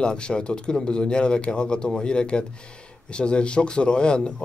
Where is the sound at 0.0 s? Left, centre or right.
Centre.